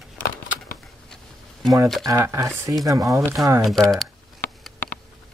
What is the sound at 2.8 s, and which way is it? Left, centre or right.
Speech, right.